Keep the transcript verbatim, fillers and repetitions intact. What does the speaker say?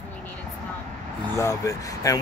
When we needed some help. Love it. And